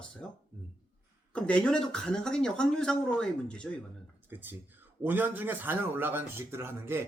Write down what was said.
그럼 내년에도 가능하겠냐? 확률상으로의 문제죠, 이거는. 그치. 5년 중에 4년 올라간 주식들을 하는 게.